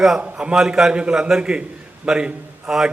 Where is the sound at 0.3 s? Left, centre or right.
Centre.